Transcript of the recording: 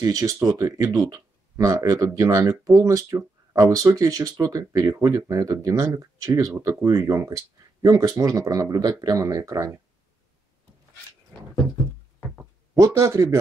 Частоты идут на этот динамик полностью, а высокие частоты переходят на этот динамик через вот такую емкость. Емкость можно пронаблюдать прямо на экране. Вот так, ребята.